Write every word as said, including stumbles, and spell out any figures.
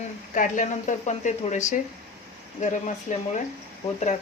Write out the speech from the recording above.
काढल्यानंतर पण ते थोडेसे गरम असल्यामुळे होत राहतात.